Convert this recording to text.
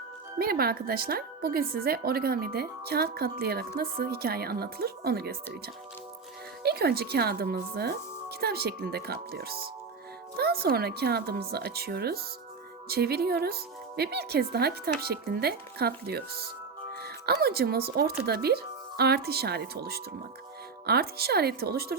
Merhaba arkadaşlar. Bugün size origamide kağıt katlayarak nasıl hikaye anlatılır onu göstereceğim. İlk önce kağıdımızı kitap şeklinde katlıyoruz. Daha sonra kağıdımızı açıyoruz, çeviriyoruz ve bir kez daha kitap şeklinde katlıyoruz. Amacımız ortada bir artı işareti oluşturmak. Artı işareti oluşturduktan